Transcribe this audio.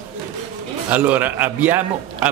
Allora, abbiamo